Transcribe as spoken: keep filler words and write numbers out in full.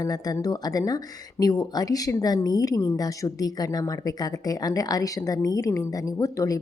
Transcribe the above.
ತಂದು ಅದನ್ನು ನೀವು ಅರಿಶಿಣದ ನೀರಿನಿಂದ ಶುದ್ಧೀಕರಣ ಮಾಡಬೇಕಾಗತ್ತೆ. ಅಂದರೆ ಅರಿಶಿಣದ ನೀರಿನಿಂದ ನೀವು ತೊಳಿ.